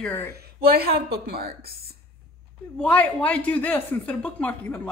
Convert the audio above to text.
Well, I have bookmarks. Why do this instead of bookmarking them?